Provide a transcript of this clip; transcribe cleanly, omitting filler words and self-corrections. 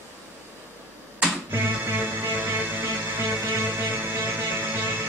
(no speech)